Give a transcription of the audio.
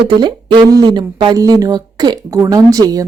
ഇതിൽ എല്ലിനും പല്ലിനും ഒക്കെ ഗുണം ചെയ്യുന്ന.